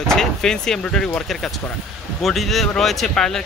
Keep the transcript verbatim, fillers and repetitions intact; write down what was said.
রয়েছে fancy embroidery ওয়ার্কের কাজ করা, বডিতে রয়েছে পার্লের।